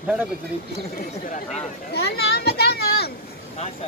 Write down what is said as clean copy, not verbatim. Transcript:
Sir नाम बताओ, नाम।